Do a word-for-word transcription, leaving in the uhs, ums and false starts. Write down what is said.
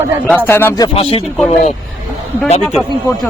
রাস্তায় নামছে ফাঁসির দাবিতে।